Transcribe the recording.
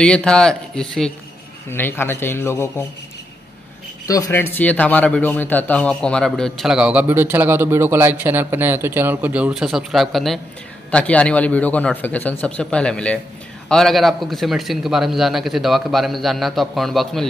ये था, इसे नहीं खाना चाहिए इन लोगों को। तो फ्रेंड्स ये था हमारा वीडियो। मैं चाहता हूँ आपको हमारा वीडियो अच्छा लगा होगा। वीडियो अच्छा लगा तो वीडियो को लाइक, चैनल पर नए हैं तो चैनल को जरूर से सब्सक्राइब कर दें ताकि आने वाली वीडियो का नोटिफिकेशन सबसे पहले मिले। और अगर आपको किसी मेडिसिन के बारे में जानना, किसी दवा के बारे में जानना तो आप कमेंट बॉक्स में।